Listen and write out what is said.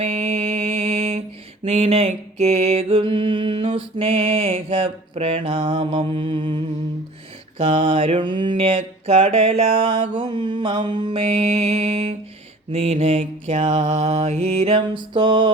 നിനക്കേകുന്നു സ്നേഹപ്രണാമം. കാരുണ്യക്കടലാകും അമ്മേ, നിനക്കായിരം.